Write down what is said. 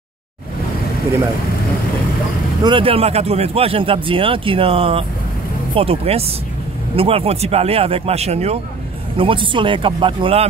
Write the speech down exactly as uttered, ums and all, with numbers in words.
Nous dans Delma quatre-vingt-trois, je ne t'ai dit, hein, qui dans Port-au-Prince. Nous allons faire un petit parler avec machin yo. Nous avons un petit soleil qui bat nous là.